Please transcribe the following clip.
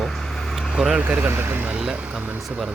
കുറേ ആൾക്കാർ കണ്ടിട്ട് നല്ല കമൻസ്.